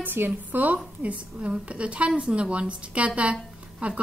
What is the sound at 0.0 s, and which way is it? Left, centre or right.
Speech, right.